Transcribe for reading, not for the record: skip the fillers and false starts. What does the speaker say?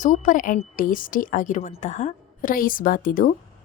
Super and tasty ಆಗಿರುವಂತಹ rice Baat ಇದು.